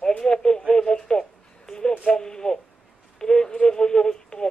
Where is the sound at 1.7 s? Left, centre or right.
Left.